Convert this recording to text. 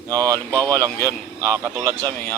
No, halimbawa lang yun, katulad sa amin,